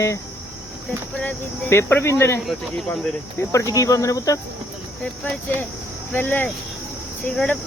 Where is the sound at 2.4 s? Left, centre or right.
Centre.